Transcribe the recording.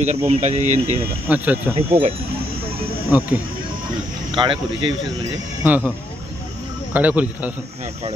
बिगर बोमटाचे येईन ते बघा. अच्छा. हे पोग आहे. ओके. काळ्या खुरीचे विशेष म्हणजे. हां, काळ्या खुरीचे असं. हा, काळ्या.